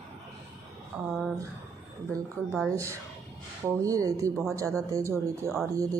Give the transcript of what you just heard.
और बिल्कुल बारिश हो ही रही थी, बहुत ज़्यादा तेज़ हो रही थी। और ये।